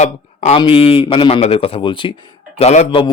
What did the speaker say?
আমি মানে মান্নাদের কথা বলছি, তালাতবাবু।